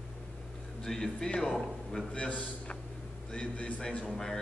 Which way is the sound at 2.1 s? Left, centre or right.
Left.